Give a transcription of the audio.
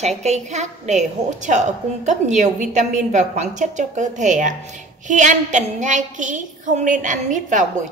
Trái cây khác để hỗ trợ cung cấp nhiều vitamin và khoáng chất cho cơ thể. Khi ăn cần nhai kỹ, không nên ăn mít vào buổi.